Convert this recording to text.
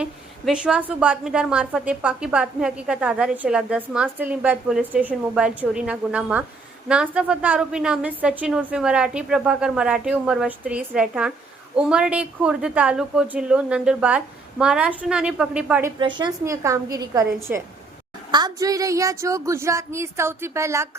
વિશ્વાસુ બાતમીદાર મારફતે પાકી બાતમી હકીકત આધારે છેલ્લા 10 માસથી લિંબાયત police station mobile ચોરીના ગુનામાં નાસતા ફરતા આરોપી નામે સચિન ઉર્ફે મરાઠી પ્રભાકર મરાઠી, ઉંમર વર્ષ 30, રહેઠાણ ઉમરડે ખુર્દ, તાલુકો જિલ્લો નંદુરબાર, મહારાષ્ટ્રનાને પકડી પાડી પ્રશંસનીય કામગીરી કરેલ છે. આપ જોઈ રહ્યા છો ગુજરાતની સૌથી પહેલા.